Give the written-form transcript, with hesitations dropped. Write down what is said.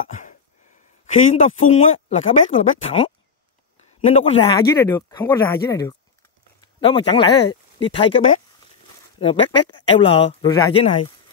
Khi chúng ta phun á là cái bét là bét thẳng, nên đâu có rà dưới này được, không có rà dưới này được. Đó mà chẳng lẽ đi thay cái bét, bét L rồi rà dưới này.